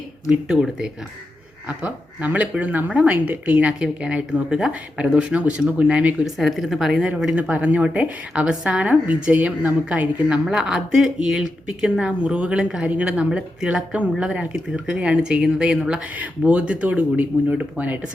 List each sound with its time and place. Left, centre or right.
0.3 s speech: centre
6.2 s speech: centre
7.3 s a woman's voice: centre